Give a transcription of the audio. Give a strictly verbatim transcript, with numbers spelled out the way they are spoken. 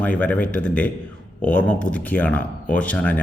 വരവേറ്റതിന്റെ ഓർമ്മ പുതുക്കിയാണ് ഓശാന.